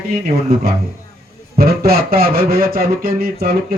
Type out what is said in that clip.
ही निवडणूक आहे, परंतु आता अभय भैया चालुक्यांनी चालुक्य.